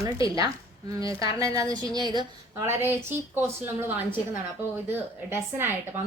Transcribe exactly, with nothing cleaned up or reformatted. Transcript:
തുറന്നിട്ടില്ല. ഉം, കാരണം എന്താണെന്ന് വെച്ച് കഴിഞ്ഞാൽ ഇത് വളരെ ചീപ്പ് കോസ്റ്റിൽ നമ്മൾ വാങ്ങിച്ചേക്കുന്നതാണ്. അപ്പോൾ ഇത് ഡസനായിട്ട്.